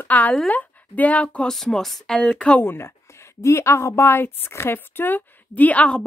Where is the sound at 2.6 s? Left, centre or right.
Left.